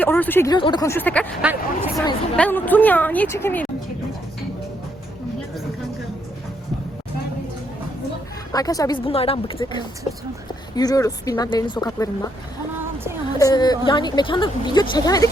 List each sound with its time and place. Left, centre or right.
0.0 s a woman's voice: centre
1.4 s speech: centre
2.3 s a woman's voice: centre
8.5 s a woman's voice: centre
13.4 s a woman's voice: centre